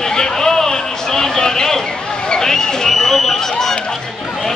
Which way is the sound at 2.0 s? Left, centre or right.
Left.